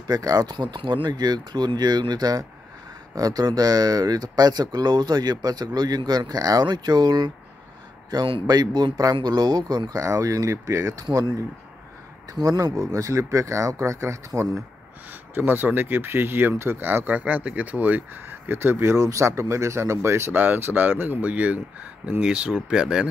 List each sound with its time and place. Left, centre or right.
0.0 s speech: right
12.4 s speech: right
15.3 s speech: right